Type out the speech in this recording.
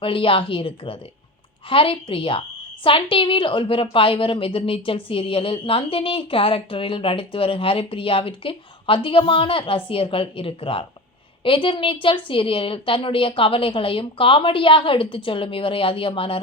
வெளியாகி இருக்கிறது. ஹரிப்ரியா சன் டிவியில் ஒளிபரப்பாகி வரும் எதிர்நீச்சல் சீரியலில் நந்தினி கேரக்டரில் நடித்து வரும் ஹரிப்ரியாவிற்கு அதிகமான ரசிகர்கள் இருக்கிறார்கள். எதிர்நீச்சல் சீரியலில் தன்னுடைய கவலைகளையும் காமெடியாக எடுத்துச் சொல்லும் இவரை அதிகமான